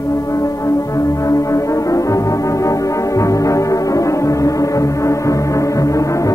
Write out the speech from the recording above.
(no speech)